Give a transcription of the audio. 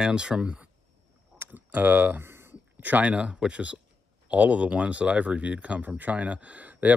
Brands from China, which is all of the ones that I've reviewed come from China. They have